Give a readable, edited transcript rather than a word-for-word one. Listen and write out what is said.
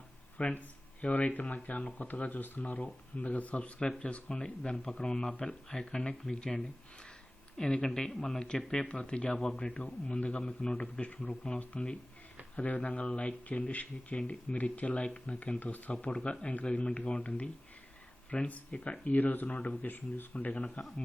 Friends, ఎవరైతే మా channel కొత్తగా చూస్తున్నారో ముందుగా సబ్స్క్రైబ్ చేసుకోండి. దాని పక్కన ఉన్న బెల్ ఐకాన్ని క్లిక్ చేయండి. ఎందుకంటే మనం చెప్పే ప్రతి జాబ్ అప్డేటు ముందుగా మీకు నోటిఫికేషన్ రూపంలో వస్తుంది. అదేవిధంగా లైక్ చేయండి, షేర్ చేయండి. మీరు ఇచ్చే లైక్ నాకు ఎంతో సపోర్ట్గా, ఎంకరేజ్మెంట్గా ఉంటుంది. ఫ్రెండ్స్, ఇక ఈరోజు నోటిఫికేషన్ చూసుకుంటే కనుక.